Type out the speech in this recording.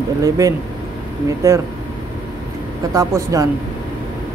11 meter. Katapos nyan,